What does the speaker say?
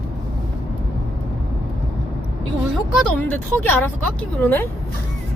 이거 무슨 효과도 없는데 턱이 알아서 깎이고 그러네?